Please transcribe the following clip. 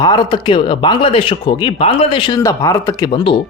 ಬಾಂಗ್ಲಾದೇಶಕ್ಕೆ ಹೋಗಿ ಬಾಂಗ್ಲಾದೇಶದಿಂದ ಭಾರತಕ್ಕೆ ಬಂದು.